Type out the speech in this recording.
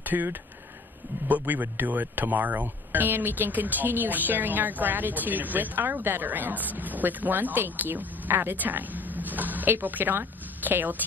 But we would do it tomorrow. And we can continue sharing our gratitude with our veterans with one thank you at a time. April Pierron, KLT.